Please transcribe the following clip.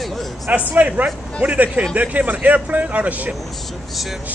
As slave, right? Where did they came? They came on an airplane or a ship? Ship.